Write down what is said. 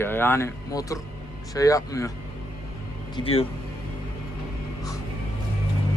Yani motor şey yapmıyor. Gidiyor.